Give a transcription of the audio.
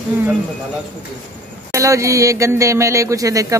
कल मैं बालाज को। चलो जी, ये गंदे मैले कुछ देख।